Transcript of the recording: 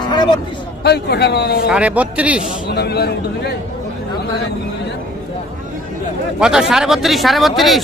32.5। কত? 32.5, 32.5।